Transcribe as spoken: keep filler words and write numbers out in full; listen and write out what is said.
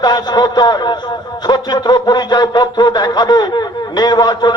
তার সচিত্র পরিচয় পত্র দেখাবে নির্বাচন।